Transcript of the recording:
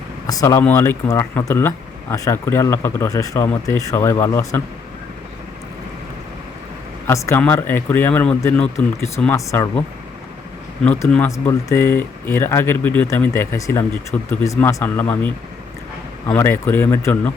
আসসালামু আলাইকুম রহমতুল্লাহ। আশা করি আল্লাহ পাকের অশেষ রহমতে সবাই ভালো আছেন। আজকে আমার অ্যাকোয়ারিয়ামের মধ্যে নতুন কিছু মাছ ছাড়বো। নতুন মাছ বলতে এর আগের ভিডিওতে আমি দেখাইছিলাম যে 14 পিস মাছ আনলাম আমি আমার অ্যাকোয়ারিয়ামের জন্য।